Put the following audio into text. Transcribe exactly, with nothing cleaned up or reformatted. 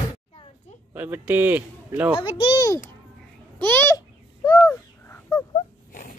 ओए बेटी लो। बेटी।